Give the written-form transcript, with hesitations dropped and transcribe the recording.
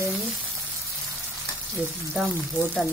एकदम होटल।